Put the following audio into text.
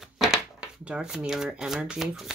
Dark mirror energy for